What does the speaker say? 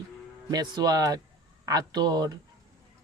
মেসওয়াক, আতর।